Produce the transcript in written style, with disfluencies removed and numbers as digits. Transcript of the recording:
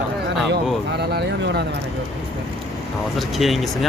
Ha, Mana yon bo'ldi. Faralari ham yonadi, mana, ko'rdingizmi? Hozir keyingisini.